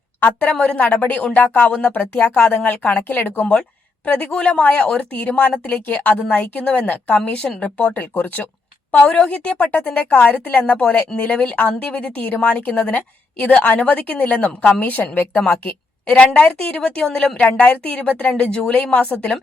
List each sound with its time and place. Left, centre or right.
0.2 s a woman's voice: left
0.5 s a woman's voice: centre
3.4 s a woman's voice: centre
6.6 s speech: centre
6.8 s a woman's voice: left
7.3 s a woman's voice: centre
10.8 s a woman's voice: centre